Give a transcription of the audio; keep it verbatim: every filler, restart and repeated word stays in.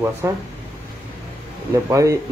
WhatsApp. Le voy a,